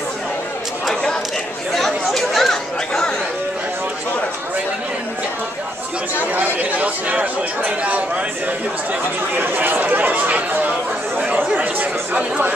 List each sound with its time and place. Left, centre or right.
2.1 s chatter: centre
6.3 s speech: right
9.4 s speech: right
11.5 s chatter: right